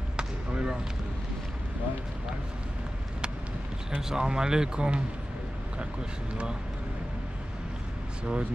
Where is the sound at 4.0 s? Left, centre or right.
Centre.